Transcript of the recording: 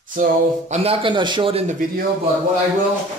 So I'm not going to show it in the video, but what I will